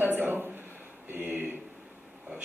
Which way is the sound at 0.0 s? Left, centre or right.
Right.